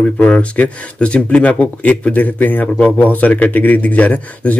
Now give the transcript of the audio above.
भी प्रोडक्ट्स के। तो सिंपली मैं आपको एक देख सकते हैं यहाँ पर बहुत सारे कैटेगरी दिख जा रहे हैं। तो।